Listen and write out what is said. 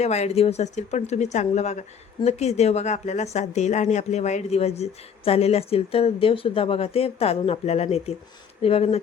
वाईट दिवस असतील, पण तुम्ही चांगलं वागा, नक्कीच देव बघा आपल्याला साथ देईल. आणि आपले वाईट दिवस चाललेले असतील तर देवसुद्धा बघा ते तारून आपल्याला नेतील. आणि बघा.